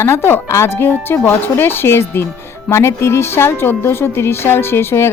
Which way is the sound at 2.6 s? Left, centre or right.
Left.